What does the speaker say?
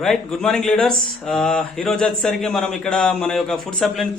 Right, good morning leaders. ఈ రోజు వచ్చేసరికి మనం ఇక్కడ మన యొక్క ఫుడ్ సప్లిమెంట్.